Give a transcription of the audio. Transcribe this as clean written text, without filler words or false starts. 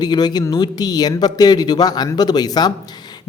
ഒരു കിലോയ്ക്ക് 187 രൂപ 50 പൈസ.